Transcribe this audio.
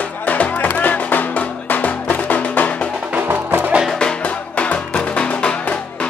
(no speech)